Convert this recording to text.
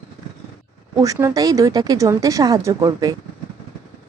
উষ্ণতাই দইটাকে জমতে সাহায্য করবে।